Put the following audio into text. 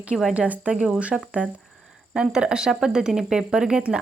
किंवा जास्त घेऊ शकतात. नंतर अशा पद्धतीने पेपर घेतला.